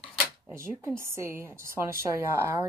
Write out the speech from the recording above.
As you can see, I just want to show y'all, I already